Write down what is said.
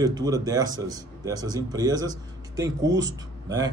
Abertura dessas empresas que tem custo, né?